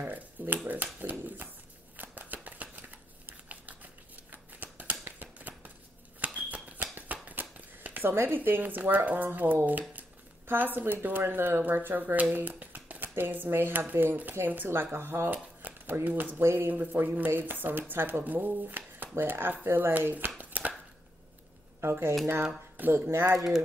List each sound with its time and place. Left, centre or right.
0.0 s speech: right
2.0 s shuffling cards: right
3.3 s scissors: right
5.0 s a sound: right
6.2 s shuffling cards: right
12.0 s a sound: right
13.1 s speech: right
21.8 s speech: right